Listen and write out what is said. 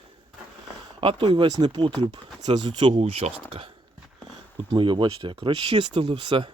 А той весь непотріб — це з цього участка. Тут ми його, бачите, як розчистили все.